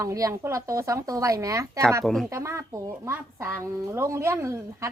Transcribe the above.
องเลี้ยงคนละโตวสองโตวไว้แหมแต่ว่า ครับผม เพิ่งจะมาปลูกมาสร้างโรงเรียนหัด